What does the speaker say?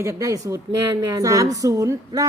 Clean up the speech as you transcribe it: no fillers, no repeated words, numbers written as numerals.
อยากได้สูตร แม่นแม่นบน 30ล่าง